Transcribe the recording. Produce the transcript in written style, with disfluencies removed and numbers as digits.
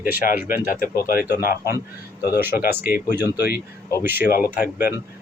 দেশে আসবেন, যাতে প্রতারিত না হন। তো দর্শক, আজকে এই পর্যন্তই। অবশ্যই ভালো থাকবেন।